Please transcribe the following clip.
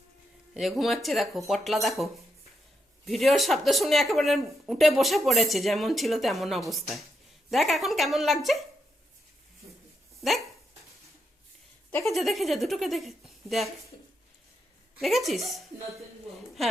এই যে ঘুমাচ্ছে দেখো, পটলা দেখো, ভিডিওর শব্দ শুনে একেবারে উঠে বসে পড়েছে, যেমন ছিল তেমন অবস্থায়। দেখ এখন কেমন লাগছে, দেখ, দেখে যা, দেখে যা, দুটোকে দেখে দেখ, দেখেছিস? হ্যাঁ।